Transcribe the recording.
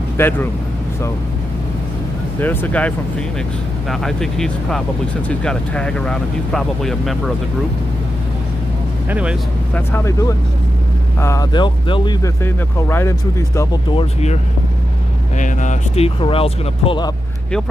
Bedroom. So there's the guy from Phoenix. Now I think he's probably, since he's got a tag around him, he's probably a member of the group. Anyways, that's how they do it. They'll leave their thing. They'll go right in through these double doors here, and Steve Carell's going to pull up. He'll